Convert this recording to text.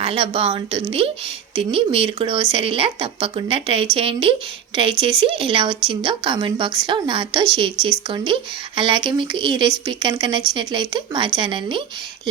చాలా బాగుంటుంది. దీన్ని మీరు కూడా ఒకసారి ఇలా తప్పకుండా ట్రై చేయండి. ట్రై చేసి ఎలా వచ్చిందో కామెంట్ బాక్స్లో నాతో షేర్ చేసుకోండి. అలాగే మీకు ఈ రెసిపీ కనుక నచ్చినట్లయితే మా ఛానల్ని